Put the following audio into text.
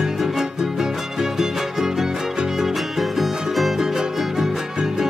(no speech)